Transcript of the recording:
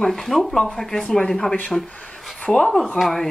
Mein Knoblauch vergessen, weil den habe ich schon vorbereitet.